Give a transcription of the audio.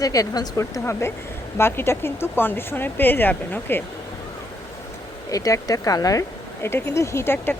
Advance করতে হবে, বাকিটা কিন্তু কন্ডিশনে পেয়ে যাবেন। ওকে, এটা একটা কালার, এটা কিন্তু হিট একটা।